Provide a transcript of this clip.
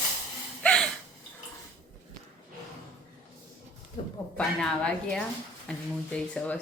તો પપ્પા નાવા ગયા અને હું જઈશ હવે.